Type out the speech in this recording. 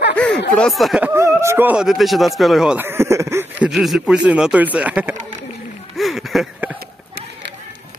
Просто школа 2021 год. Джизи пуси на тусе.